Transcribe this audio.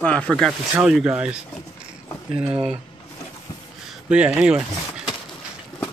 I forgot to tell you guys. And but yeah, anyway.